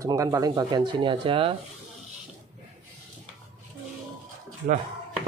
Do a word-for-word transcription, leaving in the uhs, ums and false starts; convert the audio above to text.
Cuma kan paling bagian sini aja. Nah.